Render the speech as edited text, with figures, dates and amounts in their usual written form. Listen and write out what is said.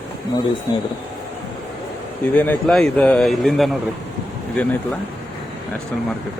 ನೋಡಿ ಸ್ನೇಹಿತರೆ, ಇದೇನೈತ್ಲ ಇದು ಇಲ್ಲಿಂದ ನೋಡ್ರಿ, ಇದೇನೈತ್ಲ ನ್ಯಾಷನಲ್ ಮಾರ್ಕೆಟ್.